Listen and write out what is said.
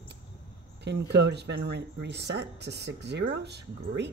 PIN code has been reset to 6 zeros. Great.